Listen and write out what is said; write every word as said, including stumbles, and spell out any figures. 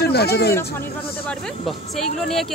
অনেক মেয়েরা স্বনির্ভর হতে পারবে, সেইগুলো নিয়ে।